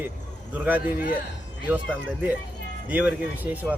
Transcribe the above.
ದುರ್ಗಾದೇವಿಯ ದೇವಸ್ಥಾನದಲ್ಲಿ ದೇವರಿಗೆ ವಿಶೇಷವಾದ.